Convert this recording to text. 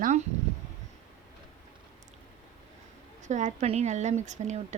So add பண்ணி நல்லா mix பண்ணி விட்டுடலாம்.